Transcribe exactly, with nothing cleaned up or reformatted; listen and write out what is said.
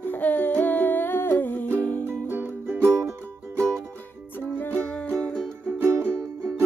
Hey, tonight.